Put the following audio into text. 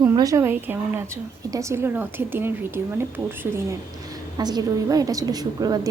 তোমরা সবাই কেমন আছো? এটা ছিল রথের দিনের ভিডিও, মানে পরশু দিনের। আজকে রবিবার, এটা ছিল শুক্রবার দিন।